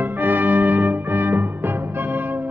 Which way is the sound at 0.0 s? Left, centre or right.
Right.